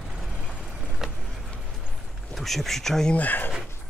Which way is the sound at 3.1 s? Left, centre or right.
Left.